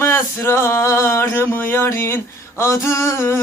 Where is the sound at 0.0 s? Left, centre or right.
Left.